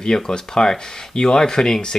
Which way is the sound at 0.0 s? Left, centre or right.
Left.